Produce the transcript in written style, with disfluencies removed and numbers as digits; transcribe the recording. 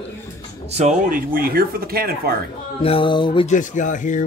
So, were you here for the cannon firing? No, we just got here.